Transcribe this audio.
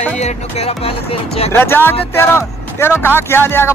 रजाक तेरो कहाँ ख्याल आएगा?